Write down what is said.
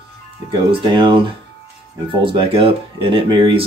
It goes down and folds back up, and it marries